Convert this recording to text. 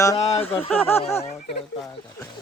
क्या गर्छ।